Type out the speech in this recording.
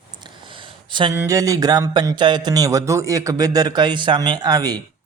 સંજેલી ગ્રામ પંચાયતની વધુ એક બેદરકારી સામે આવી.